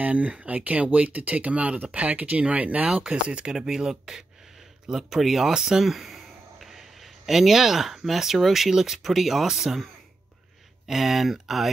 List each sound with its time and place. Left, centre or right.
0.0 s speech: right
3.5 s speech: centre
10.9 s speech: centre